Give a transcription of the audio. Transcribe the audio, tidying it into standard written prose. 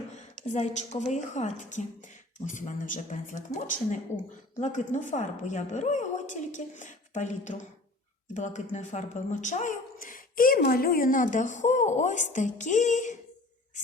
Зайчикової хатки. Ось у мене вже пензлик мочений у блакитну фарбу. Я беру його тільки в палітру з блакитною фарбою мочаю і малюю на даху ось такі.